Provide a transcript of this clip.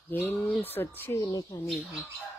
เย็นสดชื่นเลยค่ะนี่ค่ะ